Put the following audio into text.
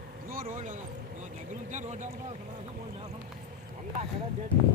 ఇదిగో రోడ్డు నా దగ్గర ఉంటే రోడ్డు.